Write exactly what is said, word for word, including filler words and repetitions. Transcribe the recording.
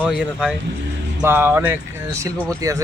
এখানে থাকে, বা অনেক শিল্পপতি আছে।